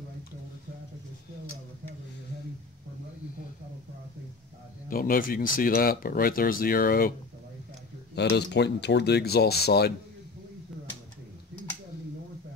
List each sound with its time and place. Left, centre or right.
4.8 s speech: left